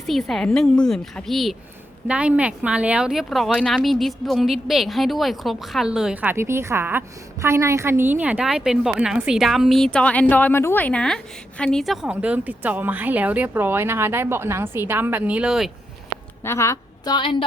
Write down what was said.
410,000 ค่ะพี่ ได้แม็กมาแล้วเรียบร้อยนะ มีดิสเบรกให้ด้วยครบคันเลยค่ะพี่ๆค่ะ ภายในคันนี้เนี่ยได้เป็นเบาะหนังสีดำมีจอ Android มาด้วยนะ คันนี้เจ้าของเดิมติดจอมาให้แล้วเรียบร้อยนะคะ ได้เบาะหนังสีดำแบบนี้เลย นะคะ จอ Android